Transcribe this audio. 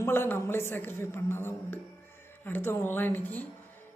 நம்மளே சாக்ரிஃபை பண்ணால் தான் உண்டு. அடுத்தவங்களாம் இன்றைக்கி.